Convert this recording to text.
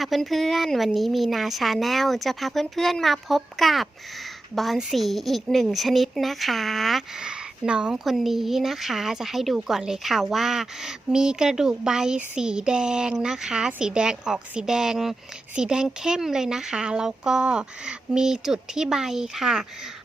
เพื่อนๆ วันนี้มีนาชาแนลจะพาเพื่อนๆมาพบกับ บอนสีอีกหนึ่งชนิดนะคะ น้องคนนี้นะคะจะให้ดูก่อนเลยค่ะว่า มีกระดูกใบสีแดงนะคะ สีแดงออกสีแดง สีแดงเข้มเลยนะคะแล้วก็มีจุดที่ใบค่ะ